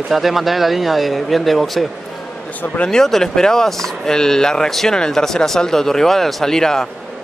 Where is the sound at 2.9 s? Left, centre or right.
Centre.